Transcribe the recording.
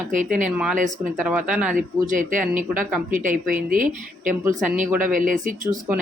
నాకైతే నేను మాల వేసుకున్న తర్వాత నాది పూజ అయితే అన్నీ కూడా కంప్లీట్ అయిపోయింది. టెంపుల్స్ అన్నీ కూడా వెళ్ళేసి చూసుకొని.